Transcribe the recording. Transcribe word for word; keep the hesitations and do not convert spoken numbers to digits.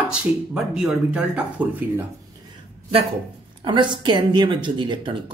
আছে, but D অরবিটালটা fulfil না। দেখো, আমরা স্ক্যান্ডিয়ামের যদি ইলেকট্রনিক।